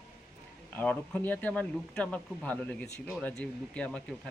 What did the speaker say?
আর অরক্ষণীয়াতে আমার লুকটা আমার খুব ভালো লেগেছিল। ওরা যে লুকে আমাকে ওখানে।